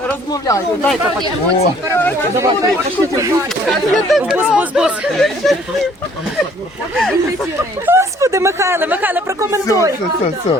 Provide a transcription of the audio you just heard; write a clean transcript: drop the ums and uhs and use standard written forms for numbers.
Розмовляйте, дайте пакет. Бус, бус, бус. Господи, Михайло, Михайло, прокоментуй. Все, все, все.